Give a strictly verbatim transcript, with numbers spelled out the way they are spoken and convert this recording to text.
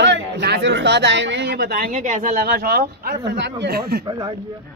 नासिर उस्ताद आए हुए हैं, ये बताएंगे कैसा लगा शौक। बहुत मजा आ गया।